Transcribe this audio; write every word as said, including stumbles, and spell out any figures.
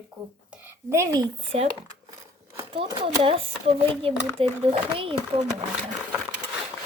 Дивіться, тут у нас повинні бути духи і помада.